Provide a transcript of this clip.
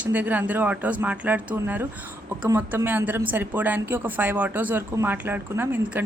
దగ్గర అందరూ ఆటోస్ మాట్లాడుతూ ఉన్నారు. ఒక మొత్తం అందరం సరిపోవడానికి ఒక 5 ఆటోస్ వరకు మాట్లాడుకున్నాం. ఎందుకంటే.